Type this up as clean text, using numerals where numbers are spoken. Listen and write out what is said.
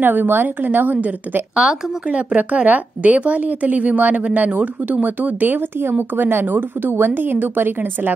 ವಿಮಾನಗಳನ್ನು ಹೊಂದಿರುತ್ತದೆ. ಆಗಮಗಳ ಪ್ರಕಾರ ದೇವಾಲಯದಲ್ಲಿ ವಿಮಾನವನ್ನ ನೋಡುವುದು ಮತ್ತು ದೇವತೆಯ ಮುಖವನ್ನ ನೋಡುವುದು ಒಂದೇ ಎಂದು ಪರಿಗಣಿಸಲಾಗುತ್ತದೆ.